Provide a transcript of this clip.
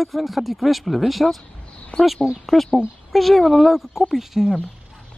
Leuk vindt, gaat die kwispelen, wist je dat? Kwispel, kwispel. We zien wat een leuke kopjes die hebben.